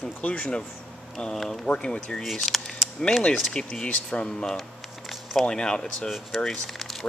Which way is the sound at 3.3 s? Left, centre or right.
Centre.